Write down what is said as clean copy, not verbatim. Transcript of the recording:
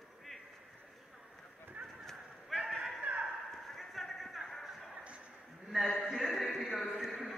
Mat 2, the victory goes to.